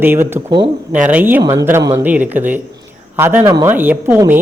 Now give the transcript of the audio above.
தெய்வத்துக்கும் நிறைய மந்திரம் இருக்குது. அதை நம்ம எப்போவுமே